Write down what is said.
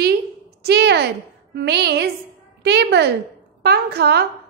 Chair, मेज, table, पंखा।